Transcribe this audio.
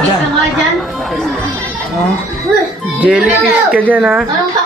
Ka nga dyan. Jellyfish ka dyan, ha? Anong